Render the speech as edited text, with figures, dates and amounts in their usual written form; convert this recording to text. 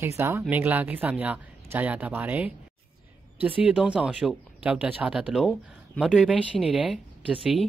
ကိစ္စမင်္ဂလာကိစ္စများကြားရတတ်ပါတယ်။ပစ္စည်းအသုံးဆောင်အချို့ပျောက်တတ်ချတတ်သလိုမတွေ့ဘဲရှိနေတဲ့ပစ္စည်း။